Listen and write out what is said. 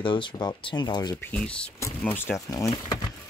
Those for about $10 a piece, most definitely.